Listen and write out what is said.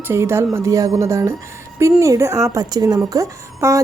ചെയ്താൽ മതിയാകുന്നതാണ്. പിന്നീട് ആ പച്ചരി നമുക്ക്